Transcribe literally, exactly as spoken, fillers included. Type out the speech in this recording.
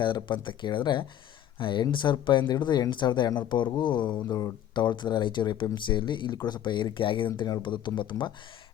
ಯಾರಪ್ಪ ಅಂತ ಕೇಳಿದ್ರೆ, ಎಂಟು ಸಾವಿರ ರೂಪಾಯಿಂದ ಹಿಡಿದು ಎಂಟು ಸಾವಿರದ ಎರಡುನೂರು ರೂಪಾಯಿವರೆಗೂ ಒಂದು ತೊಗೊಳ್ತಿದ್ದಾರೆ ರಾಯಚೂರು A P M ಸಿಯಲ್ಲಿ. ಇಲ್ಲಿ ಕೂಡ ಸ್ವಲ್ಪ ಏರಿಕೆ ಆಗಿದೆ ಅಂತ ಹೇಳ್ಬೋದು ತುಂಬ ತುಂಬ.